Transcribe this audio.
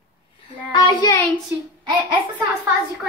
Ah, gente, essas são as fases de quando